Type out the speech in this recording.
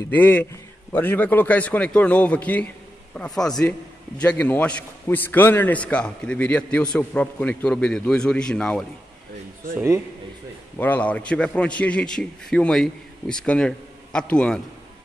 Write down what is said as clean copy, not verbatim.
Agora a gente vai colocar esse conector novo aqui para fazer o diagnóstico com scanner nesse carro, que deveria ter o seu próprio conector OBD2 original ali. É isso aí. É isso aí. Bora lá, a hora que estiver prontinho a gente filma aí o scanner atuando.